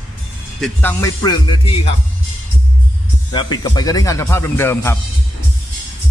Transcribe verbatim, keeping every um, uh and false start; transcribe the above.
ติดตั้งไม่เปลืองเนื้อที่ครับ แล้วปิดกลับไปก็ได้งานสภาพเดิมๆครับ